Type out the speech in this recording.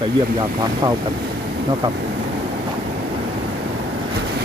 ไปเยี่ยมยามถามข่าวกัน เนาะครับ